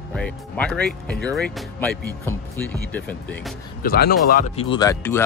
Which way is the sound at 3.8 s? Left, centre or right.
Left.